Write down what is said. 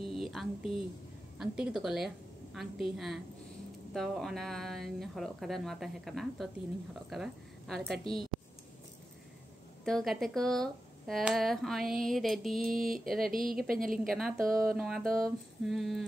ᱟᱝᱴᱤ, ᱟᱝᱴᱤ ᱜᱮᱛᱚ ᱠᱚ ᱞᱟᱹᱭᱟ, ᱟᱝᱴᱤ, ᱦᱮᱸ᱾ ᱛᱚ ᱚᱱᱟᱧ ᱦᱚᱨᱚᱜ ᱠᱟᱫᱟ, ᱱᱚᱣᱟ ᱛᱟᱦᱮᱸ ᱠᱟᱱᱟ, ᱛᱚ ᱛᱤᱦᱤᱧᱤᱧ ᱦᱚᱨᱚᱜ ᱠᱟᱫᱟ᱾ ᱟᱨ ᱠᱟᱹᱴᱤᱡ ᱛᱚ ᱜᱟᱛᱮ ᱠᱚ, ᱦᱚᱸᱜᱼᱚᱭ ᱨᱮᱰᱤ ᱨᱮᱰᱤ ᱜᱮᱯᱮ ᱧᱮᱞᱤᱧ ᱠᱟᱱᱟ᱾ ᱛᱚ ᱱᱚᱣᱟ ᱫᱚ